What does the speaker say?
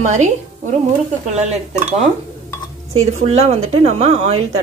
மாதிரி ஒரு முறுக்கு குழல் எடுத்திருக்கோம். ஸோ இது ஃபுல்லாக வந்துட்டு நம்ம ஆயில்.